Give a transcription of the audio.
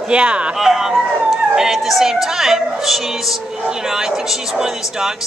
Yeah. And at the same time, she's, you know, I think she's one of these dogs.